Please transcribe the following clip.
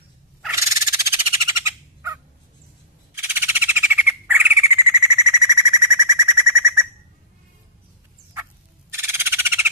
(no speech)